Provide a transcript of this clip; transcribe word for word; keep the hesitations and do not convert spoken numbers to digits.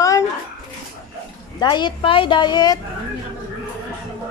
Diet pa, diet.